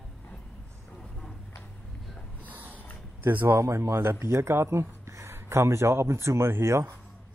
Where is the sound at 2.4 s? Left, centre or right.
Right.